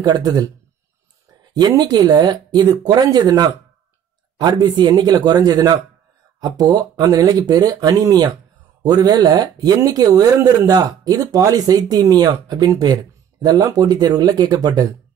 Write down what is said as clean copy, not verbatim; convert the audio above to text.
கடத்துதல். எண்ணிக்கையில இது குறைஞ்சதுன்னா, ஆர்பிசி எண்ணிக்கையில குறைஞ்சதுன்னா அப்போ அந்த நிலைக்கு பேரு அனிமியா. ஒருவேளை எண்ணிக்கை உயர்ந்திருந்தா இது பாலிசைத்தீமியா அப்படின்னு பேர். இதெல்லாம் போட்டித் தேர்வுகளில் கேட்கப்பட்டது.